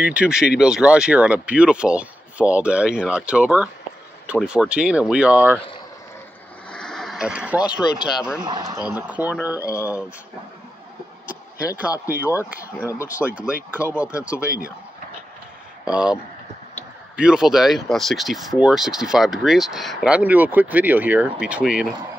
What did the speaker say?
YouTube, Shady Bill's Garage here on a beautiful fall day in October 2014, and we are at the Crossroad Tavern on the corner of Hancock, New York, and it looks like Lake Como, Pennsylvania. Beautiful day, about 64, 65 degrees, and I'm going to do a quick video here between